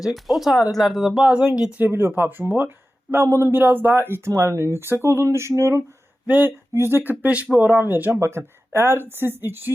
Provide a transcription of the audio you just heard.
O tarihlerde de bazen getirebiliyor PUBG Mobile. Ben bunun biraz daha ihtimalinin yüksek olduğunu düşünüyorum. Ve %45 bir oran vereceğim. Bakın, eğer siz X100